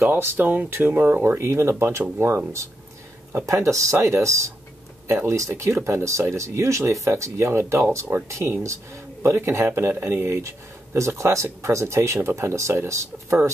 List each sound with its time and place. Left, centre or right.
0.0 s speech: right